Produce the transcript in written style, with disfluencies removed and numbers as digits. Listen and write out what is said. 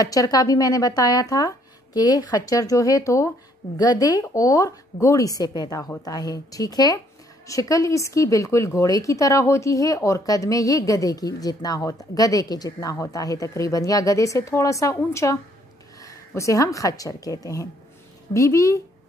खच्चर का भी मैंने बताया था कि खच्चर जो है तो गधे और घोड़ी से पैदा होता है, ठीक है। शक्ल इसकी बिल्कुल घोड़े की तरह होती है और कद में ये गधे के जितना होता है तकरीबन, या गधे से थोड़ा सा ऊंचा, उसे हम खच्चर कहते हैं। बीबी।